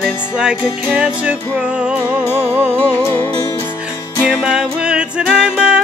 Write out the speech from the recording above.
Like a cancer grows. Hear my words that I